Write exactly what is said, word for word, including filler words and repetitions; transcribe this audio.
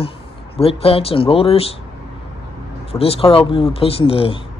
Brake pads and rotors. For this car, I'll be replacing the